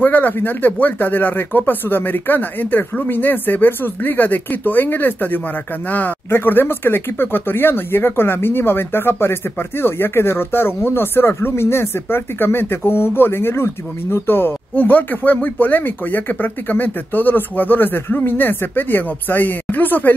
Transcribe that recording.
Juega la final de vuelta de la Recopa Sudamericana entre Fluminense versus Liga de Quito en el Estadio Maracaná. Recordemos que el equipo ecuatoriano llega con la mínima ventaja para este partido, ya que derrotaron 1-0 al Fluminense prácticamente con un gol en el último minuto. Un gol que fue muy polémico, ya que prácticamente todos los jugadores del Fluminense pedían offside. Incluso Felipe